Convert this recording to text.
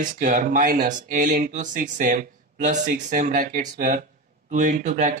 Square minus L into 6m plus 6m bracket square, two into bracket.